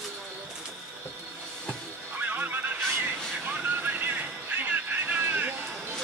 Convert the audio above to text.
हमें और मदद चाहिए, एक और दल भेजिए। ठीक है, भेज रहे हैं।